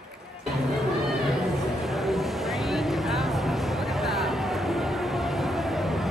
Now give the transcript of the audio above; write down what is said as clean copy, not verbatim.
Rained out. Look at that.